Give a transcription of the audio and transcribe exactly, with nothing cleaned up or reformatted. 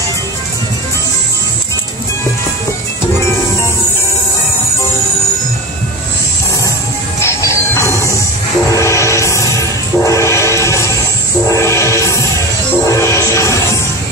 (no speech)